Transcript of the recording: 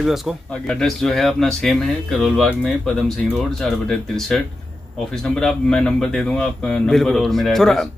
उसको एड्रेस जो है अपना सेम है, करोल बाग में Padam Singh road 4/63 office number. आप मैं नंबर दे दूंगा, आप नंबर और मेरा थोड़ा।